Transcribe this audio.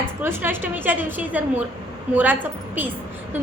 आज कृष्णाष्टमीच्या दिवशी जर मोराचं पीस तुम्ही.